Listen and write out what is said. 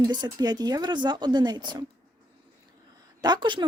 75 євро за одиницю. Також ми